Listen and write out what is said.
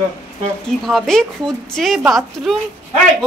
কিভাবে খুঁজছে বাথরুম।